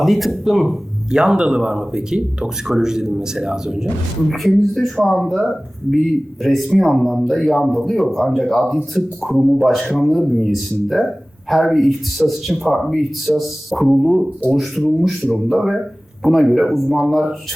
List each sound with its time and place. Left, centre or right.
0.0 s speech: centre
1.1 s speech: centre
4.3 s speech: centre